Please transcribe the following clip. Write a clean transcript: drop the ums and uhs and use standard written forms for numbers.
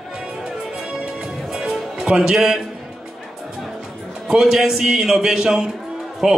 Cogency Innovation Hub.